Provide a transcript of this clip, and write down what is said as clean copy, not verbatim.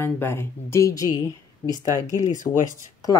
By DG Mr. Gillis West Clark.